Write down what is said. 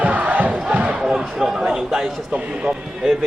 Polonii Środa, ale nie udaje się z tą piłką.